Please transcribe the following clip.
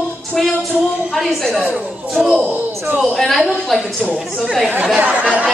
Tulle, tulle, how do you say that? Tulle. Tulle. And I look like a tool, so thank you. That